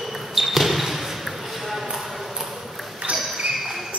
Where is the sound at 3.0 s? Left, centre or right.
Right.